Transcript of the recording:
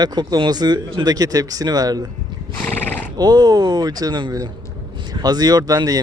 Koklamasındaki tepkisini verdi. Oo canım benim. Hazır yoğurt ben de.